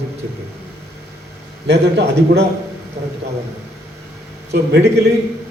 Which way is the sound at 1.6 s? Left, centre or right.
Right.